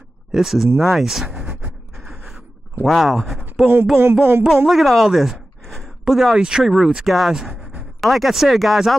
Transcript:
This is nice. Wow. Boom, boom, boom, boom. Look at all this. Look at all these tree roots, guys. Like I said, guys, I